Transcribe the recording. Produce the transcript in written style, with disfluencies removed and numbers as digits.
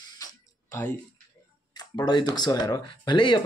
भाई बड़ा ही दुख सो है। भले ही।